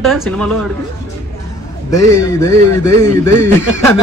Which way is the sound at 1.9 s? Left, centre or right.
Centre.